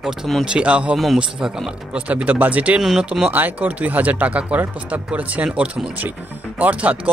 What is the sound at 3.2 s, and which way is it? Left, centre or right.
Speech, right.